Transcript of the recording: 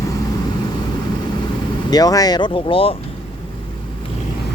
เดี๋ยวให้รถหกล้อ